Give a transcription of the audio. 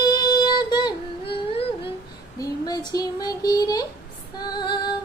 अगन, रिम झिम गिरे।